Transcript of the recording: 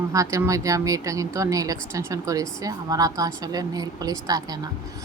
হাতের মধ্যে আমি এটা কিন্তু নেইল এক্সটেনশন করেছি। আমার হাতে আসলে নেইল পলিশ থাকে না।